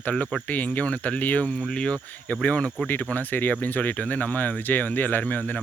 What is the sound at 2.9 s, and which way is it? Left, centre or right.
Speech, left.